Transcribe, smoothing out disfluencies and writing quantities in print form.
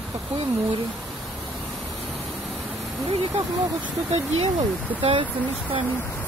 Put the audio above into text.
Такое море. Люди как могут что-то делают, пытаются мешками.